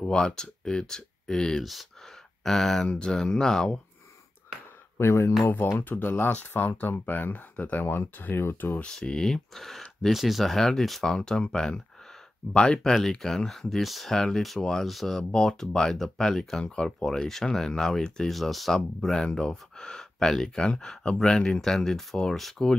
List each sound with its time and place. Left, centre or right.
0.1 s speech: centre
1.6 s speech: centre
4.9 s speech: left
5.8 s speech: left
8.2 s speech: left
8.8 s speech: centre
13.2 s speech: centre
16.6 s speech: centre
18.3 s speech: centre